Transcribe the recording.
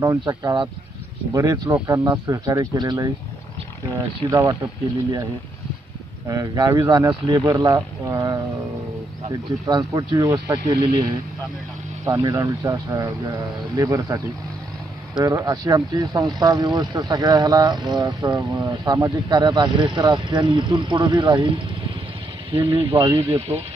लॉकडाऊनच्या काळात बरेच लोकांना सहकार्य केलेलं आहे, शिधा वाटप केलेली आहे. गावी जाण्यास लेबरला त्यांची ट्रान्सपोर्टची व्यवस्था केलेली आहे तामिळनाडूच्या लेबरसाठी. तर अशी आमची संस्था व्यवस्था सगळ्या ह्याला सामाजिक कार्यात अग्रेसर असते आणि इथून पुढे बी राहील ही मी ग्वाही देतो.